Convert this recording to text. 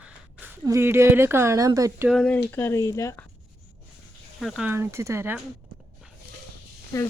വീഡിയോയിൽ കാണാൻ പറ്റുമോ എന്ന് എനിക്കറിയില്ല, ഞാൻ കാണിച്ചു തരാം. ഞാൻ.